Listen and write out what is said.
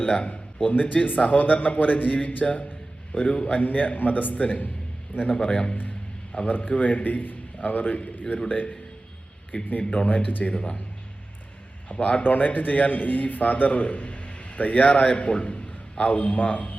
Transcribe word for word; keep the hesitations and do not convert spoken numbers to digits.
ഒന്നിച്ച് സഹോദരനെ പോലെ ജീവിച്ച ഒരു അന്യ മതസ്ഥന് എന്ന് തന്നെ പറയാം, അവർക്ക് വേണ്ടി അവർ ഇവരുടെ കിഡ്നി ഡൊണേറ്റ് ചെയ്തതാണ്. അപ്പോൾ ആ ഡൊണേറ്റ് ചെയ്യാൻ ഈ ഫാദർ തയ്യാറായപ്പോൾ ആ ഉമ്മ.